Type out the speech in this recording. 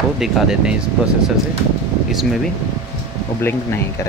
दिखा देते हैं इस प्रोसेसर से, इसमें भी वो ब्लिंक नहीं करेगा।